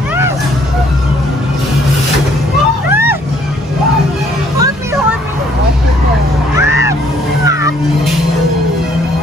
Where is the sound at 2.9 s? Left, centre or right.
Centre.